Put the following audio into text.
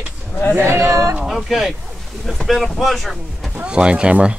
Yeah. Okay. It's been a pleasure. Flying camera.